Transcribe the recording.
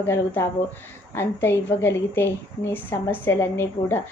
ఇవ్వగలుగుతావో అంత ఇవ్వగలిగితే నీ సమస్యలన్నీ కూడా.